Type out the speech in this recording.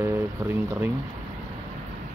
Kering-kering.